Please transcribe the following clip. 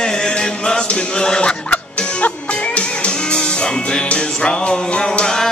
It must be love. Something is wrong, alright.